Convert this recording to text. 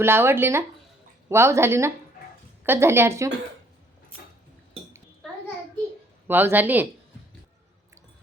तुला आवडली ना? वाव झाली ना? कधी झाली हर्षू? वाव झाली.